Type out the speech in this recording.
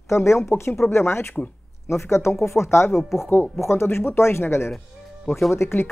Também é um pouquinho problemático, não fica tão confortável por conta dos botões, né, galera? Porque eu vou ter que clicar.